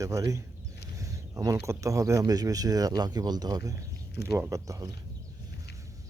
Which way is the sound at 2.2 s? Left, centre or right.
Right.